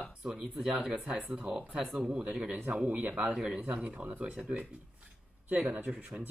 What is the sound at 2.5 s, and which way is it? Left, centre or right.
Speech, right.